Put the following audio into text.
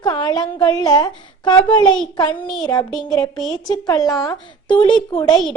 காலங்கள்ல கவலை, கண்ணீர் அப்படிங்கிற பேச்சுக்கெல்லாம் துளி கூட.